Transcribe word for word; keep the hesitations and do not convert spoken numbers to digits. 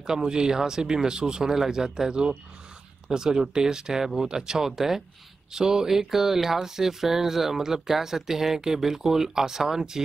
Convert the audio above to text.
का मुझे यहाँ से भी महसूस होने लग जाता है, तो इसका जो टेस्ट है बहुत अच्छा होता है। सो, एक लिहाज से फ्रेंड्स मतलब कह सकते हैं कि बिल्कुल आसान चीज़।